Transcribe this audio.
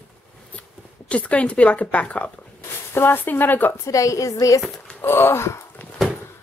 Just going to be like a backup. The last thing that I got today is this. Oh.